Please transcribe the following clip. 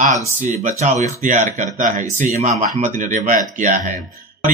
आग से बचाव इख्तियार करता है। इसे इमाम अहमद ने रिवायत किया है।